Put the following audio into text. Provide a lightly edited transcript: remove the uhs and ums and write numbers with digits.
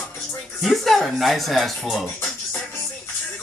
He's got a nice ass flow.